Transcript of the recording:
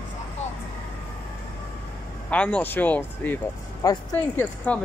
I'm not sure either. I think it's coming.